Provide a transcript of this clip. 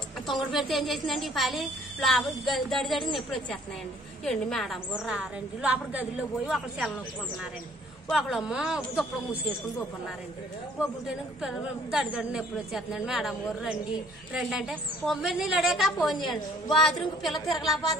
తొంగడు పెడితే ఏం చేసిందండి, ఈ పాలి లోపల దడి దడి నొప్పులు వచ్చేస్తున్నాయండి. ఏంటి మేడం గారు రారండి, లోపల గదిలో పోయి ఒకరు సెల నొక్కుంటున్నారండి, ఒకళ్ళేమో దుప్పలు మూసుకేసుకుని బొబ్బున్నారండి. బొబ్బుంటే పిల్లలు దడి దడి నొప్పులు వచ్చేస్తున్నాయండి. మేడం గారు రండి రండి అంటే పొమ్మిడి నీళ్ళు అడాక ఫోన్ చేయండి, బాత్రూమ్కి పిల్ల తిరగలేకపోతుంది.